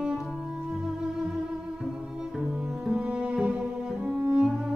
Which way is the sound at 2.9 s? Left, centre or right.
Centre.